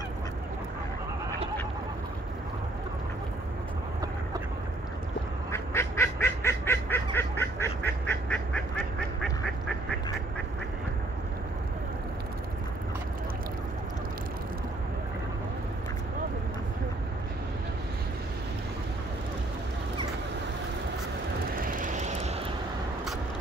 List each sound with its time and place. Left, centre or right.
5.5 s goose: centre
21.5 s vehicle: right